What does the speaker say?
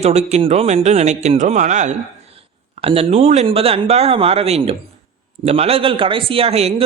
தொடுக்கின்றோம் என்று நினைக்கின்றோம். ஆனால் அந்த நூல் என்பது அன்பாக மாற வேண்டும். இந்த மலர்கள் கடைசியாக எங்கு